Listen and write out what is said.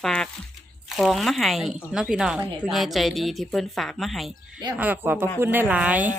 ฝาก ของมาให้เนาะพี่น้องผู้ใหญ่ใจดีที่เพิ่นฝากมาให้เฮาก็ขอบพระคุณได้หลาย